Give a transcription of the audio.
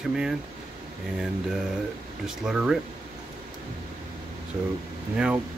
Command and just let her rip. So now